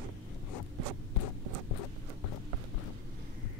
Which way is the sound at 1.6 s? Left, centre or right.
Left.